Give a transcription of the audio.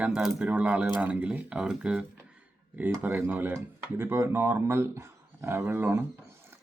താല്പര്യമുള്ള ആളുകളാണെങ്കിൽ അവർക്ക് ഈ പറയുന്ന പോലെ ഇതിപ്പോൾ നോർമൽ വെള്ളമാണ്.